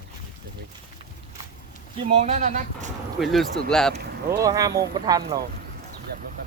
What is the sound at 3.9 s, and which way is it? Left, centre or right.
Speech, right.